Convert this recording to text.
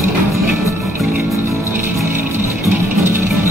(no speech)